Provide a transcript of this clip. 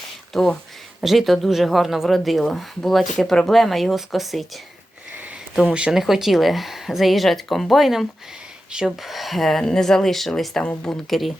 То жито дуже гарно вродило. Була тільки проблема його скосити, тому що не хотіли заїжджати комбайном, щоб не залишились там у бункері.